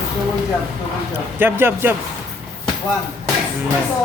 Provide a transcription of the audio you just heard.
Double jab, double jab. Jab, jab, jab. One.